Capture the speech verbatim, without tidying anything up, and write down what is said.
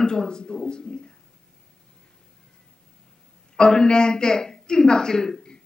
좋을 수도 없습니다. 어린애한테 띵박질.